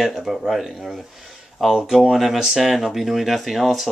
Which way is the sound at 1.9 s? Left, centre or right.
Centre.